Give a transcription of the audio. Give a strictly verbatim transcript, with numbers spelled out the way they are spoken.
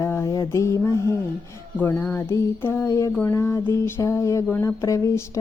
ధీమహి గుణాతీతాయ గుణాధీశాయ గుణప్రవిష్టాయ.